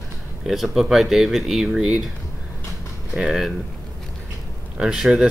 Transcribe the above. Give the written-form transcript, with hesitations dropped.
It's a book by David E. Reed, and I'm sure this